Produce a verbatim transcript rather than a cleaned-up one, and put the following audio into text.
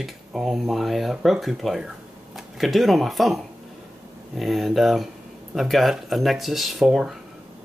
On my uh, Roku player. I could do it on my phone, and uh, I've got a Nexus four.